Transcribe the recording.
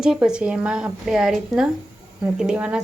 પછી એમાં આપણે આ રીતના મૂકી દેવાના.